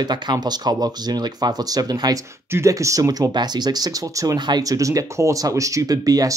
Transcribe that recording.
That Campos can't work because he's only like 5'7" in height. Dudek is so much more better. He's like 6'2" in height, so he doesn't get caught out with stupid BS.